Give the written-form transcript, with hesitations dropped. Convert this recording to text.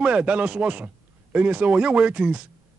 A ɛda no so ɔso. Ɛni sɛ wɔyɛ waitings.